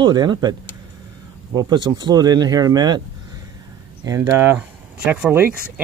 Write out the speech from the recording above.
Fluid in it, but we'll put some fluid in it here in a minute and check for leaks.